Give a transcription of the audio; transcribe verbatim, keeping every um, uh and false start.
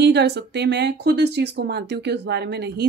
कर सकते। मैं खुद इस चीज़ को मानती हूँ कि उस बारे में नहीं।